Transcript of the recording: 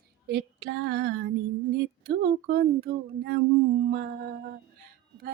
ఎట్లా నిన్నెత్తుకొందునమ్మా.